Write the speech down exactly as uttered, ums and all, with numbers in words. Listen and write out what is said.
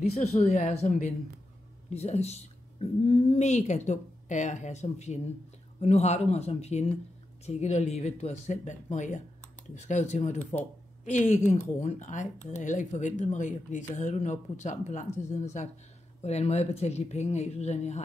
Lige så sød jeg er som ven, lige så mega dum er jeg at have som fjende. Og nu har du mig som fjende. Take it or leave it. Du har selv valgt, Maria. Du skrev til mig, du får ikke en krone. Nej, det havde jeg heller ikke forventet, Maria, fordi så havde du nok brudt sammen for lang tid siden og sagt, hvordan må jeg betale de penge af, Susanne? Jeg har.